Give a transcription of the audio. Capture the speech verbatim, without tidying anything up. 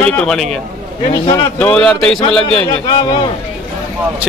कुर्बानी के दो हज़ार तेईस में लग जाएंगे।